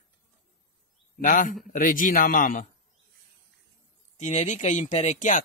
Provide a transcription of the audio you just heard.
Da? Regina mamă. Tinerică imperecheată.